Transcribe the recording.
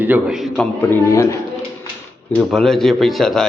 જો ભાઈ, કંપનીની હે ને, કીધું ભલે જે પૈસા થાય.